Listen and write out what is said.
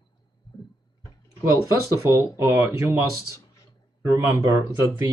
Well, first of all, you must remember that the